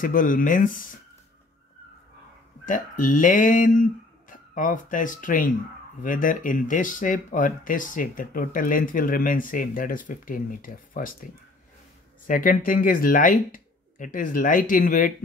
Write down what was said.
Means the length of the string, whether in this shape or this shape, the total length will remain same, that is 15 meter, first thing. Second thing is light. It is light in weight.